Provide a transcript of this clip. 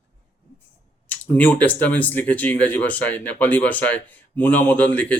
New টেস্টামেন্টস লিখেছি ইংরাজি ভাষায়, নেপালি ভাষায় মুনা মদন লিখেছি।